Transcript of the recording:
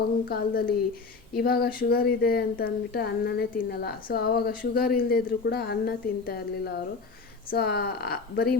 ಕಾಲದಲ್ಲಿ ಇವಾಗ ಶುಗರ್ ಇದೆ ಅಂತ ಅಂದ್ಬಿಟ್ಟು ಅನ್ನನೇ ತಿನ್ನಲ್ಲ. ಸೊ ಆವಾಗ ಶುಗರ್ ಇಲ್ಲದೇ ಇದ್ದರೂ ಕೂಡ ಅನ್ನ ತಿಂತಾ ಇರಲಿಲ್ಲ ಅವರು. ಸೊ ಬರೀ.